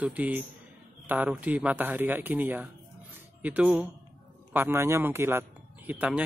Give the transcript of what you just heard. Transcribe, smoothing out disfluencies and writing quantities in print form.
Ditaruh di matahari kayak gini ya, itu warnanya mengkilat, hitamnya.